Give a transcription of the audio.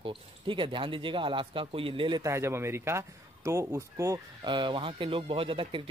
को, ठीक है। ध्यान दीजिएगा, अलास्का को ये ले लेता है जब अमेरिका, तो उसको वहाँ के लोग बहुत ज़्यादा।